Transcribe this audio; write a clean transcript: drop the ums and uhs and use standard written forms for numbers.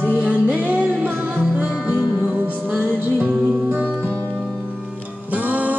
Nel mare di nostalgia.